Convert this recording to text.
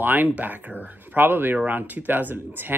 Linebacker, probably around 2010.